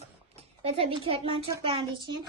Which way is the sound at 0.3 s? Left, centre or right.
Centre.